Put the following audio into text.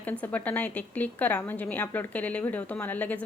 आयकनचं button आहे ते click करा, म्हणजे मी अपलोड केलेले व्हिडिओ तुम्हाला लगेच.